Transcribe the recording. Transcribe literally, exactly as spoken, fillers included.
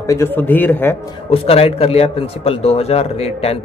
पे जो सुधीर है उसका राइट कर लिया प्रिंसिपल दो हज़ार, रेट टेन।